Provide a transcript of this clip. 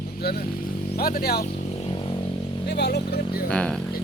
Nah.